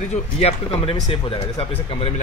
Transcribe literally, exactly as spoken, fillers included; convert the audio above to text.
जो ये आपके कमरे में सेफ हो जाएगा, जैसे आप इसे कमरे में।